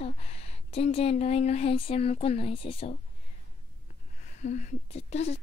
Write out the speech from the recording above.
全然 LINE の返信も来ないしさ。ずっとずっ。